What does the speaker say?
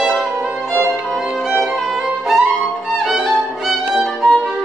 (no speech)